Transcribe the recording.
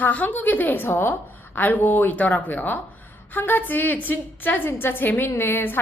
다 한국에 대해서 알고 있더라고요. 한 가지 진짜 진짜 재밌는